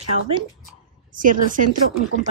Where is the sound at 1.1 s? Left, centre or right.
Right.